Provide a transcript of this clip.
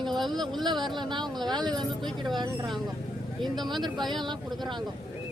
நீங்கள் உள்ளே வரலன்னா உங்களை வேலையிலேருந்து தூக்கிடுவேன்றாங்க. இந்த மாதிரி பயம்லாம் கொடுக்குறாங்க.